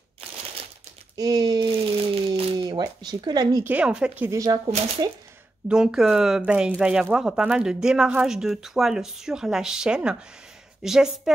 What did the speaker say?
Et ouais, j'ai que la Mickey en fait qui est déjà commencée. Donc, il va y avoir pas mal de démarrage de toile sur la chaîne. J'espère.